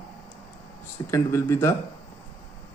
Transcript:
Second will be the